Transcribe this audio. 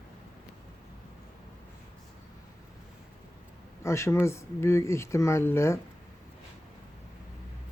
Aşımız büyük ihtimalle.